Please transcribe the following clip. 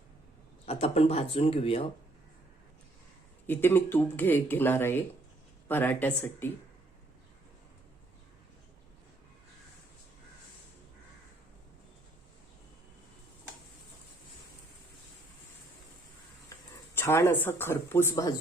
आता आपण भाजून घेऊया. इथे मी तूप घेणार आहे पराठ्यासाठी. छान असा खरपूस भाजून.